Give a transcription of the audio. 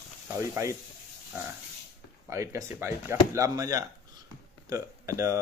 Sawi pahit. Pahit kah sik pahit kah, ulam aja. Tu ada.